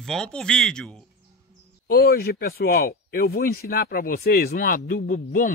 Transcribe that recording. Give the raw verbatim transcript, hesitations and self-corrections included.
Vamos pro vídeo! Hoje, pessoal, eu vou ensinar para vocês um adubo bom.